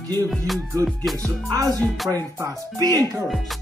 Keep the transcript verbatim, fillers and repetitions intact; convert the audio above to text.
Give you good gifts. So as you pray and fast, be encouraged.